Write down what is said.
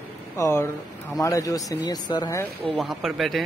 और हमारा जो सीनियर सर है वो वहाँ पर बैठे हैं।